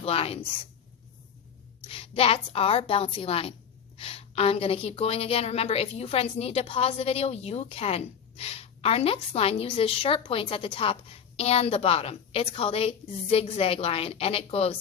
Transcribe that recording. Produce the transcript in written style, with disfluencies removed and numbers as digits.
Lines. That's our bouncy line. I'm going to keep going again. Remember, if you friends need to pause the video, you can. Our next line uses sharp points at the top and the bottom. It's called a zigzag line, and it goes